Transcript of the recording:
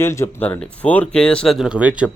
చెప్తున్నారండి. 4 kgsగా దీని యొక్క వెయిట్.